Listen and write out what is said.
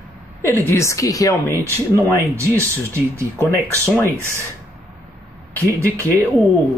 Ele diz que realmente não há indícios de conexões de que o